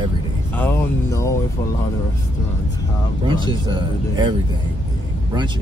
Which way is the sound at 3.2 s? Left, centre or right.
Centre.